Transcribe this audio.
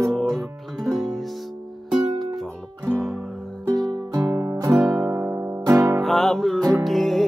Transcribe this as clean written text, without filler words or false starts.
For a place to fall apart. I'm looking.